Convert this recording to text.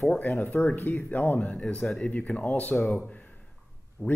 And a third key element is that if you can also